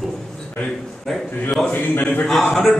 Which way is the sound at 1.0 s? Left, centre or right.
Centre.